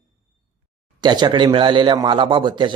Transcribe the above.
त्याच्याकडे मिळालेल्या मालाबाबत त्याच्या.